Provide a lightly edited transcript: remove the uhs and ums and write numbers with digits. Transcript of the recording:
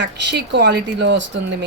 నక్షి క్వాలిటీలో వస్తుంది.